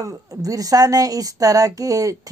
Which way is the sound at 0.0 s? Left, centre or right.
Right.